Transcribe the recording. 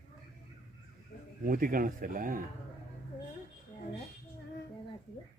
ಮೂತಿ ಕಾಣಿಸ್ತಿಲ್ಲ.